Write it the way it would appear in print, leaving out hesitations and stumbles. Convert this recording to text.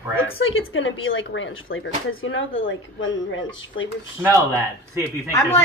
Looks like it's going to be like ranch flavor, because you know the like when ranch flavor. Smell that. See if you think.